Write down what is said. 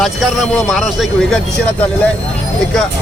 राजकारणामुळे महाराष्ट्र एक वेगळ्या दिशेला चाललेला आहे. एक.